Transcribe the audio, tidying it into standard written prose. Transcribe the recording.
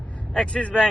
Axis Bank.